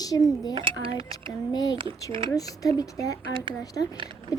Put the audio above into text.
Şimdi artık neye geçiyoruz? Tabii ki de arkadaşlar bir